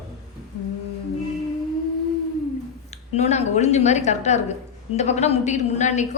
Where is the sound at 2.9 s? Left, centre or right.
Left.